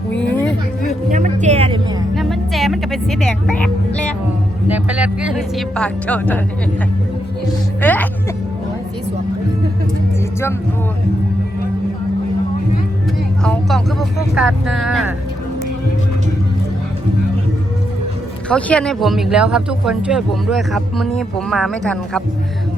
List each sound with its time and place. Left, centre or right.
0.1 s music: centre
1.1 s music: right
2.1 s music: centre
4.7 s a woman's voice: centre
7.8 s music: centre
13.4 s speech: centre
18.4 s speech: centre